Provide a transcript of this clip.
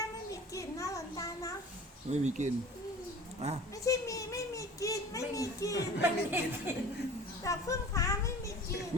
ไม่มีกลิ่นนะหลวงตานะ ไม่มีกิน อ่ะ ไม่ใช่มีไม่มีกินไม่มีกิน ไม่มีกิน แต่พึ่งพาไม่มีกิน